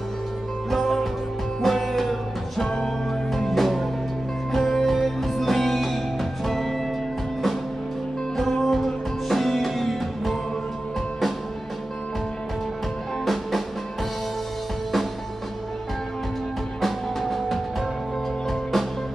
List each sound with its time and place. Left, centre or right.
0.7 s music: centre
8.4 s music: centre
13.2 s music: centre
16.8 s music: centre